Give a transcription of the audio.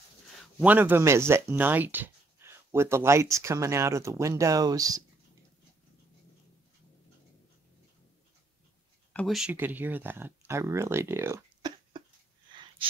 One of them is at night with the lights coming out of the windows. I wish you could hear that. I really do.